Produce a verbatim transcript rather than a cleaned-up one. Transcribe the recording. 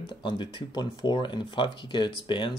On the two point four and five gigahertz bands.